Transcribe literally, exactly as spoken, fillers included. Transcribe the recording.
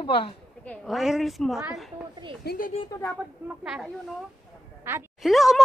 Ba? Sige. O, i-release mo ako. One, two, three. Hindi dito dapat makita yun, oh. Hello,.